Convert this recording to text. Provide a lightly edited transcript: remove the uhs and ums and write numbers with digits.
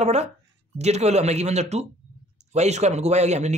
जेडको value हामीलाई given छ 2, y square भनेको वाइ अघि हामीले।